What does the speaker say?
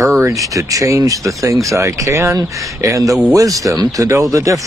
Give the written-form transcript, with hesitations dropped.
Courage to change the things I can, and the wisdom to know the difference.